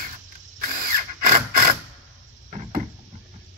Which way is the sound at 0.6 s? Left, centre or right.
Right.